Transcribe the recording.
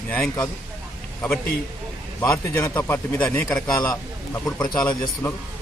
న్యాయం కాదు. కాబట్టి భారతీయ జనతా పార్టీ మీద అనేక రకాల తప్పుడు ప్రచారాలు చేస్తున్నారు.